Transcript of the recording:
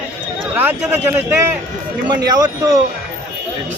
ರಾಜ್ಯದ ಜನತೆ ನಿಮ್ಮನ್ನು ಯಾವತ್ತೂ.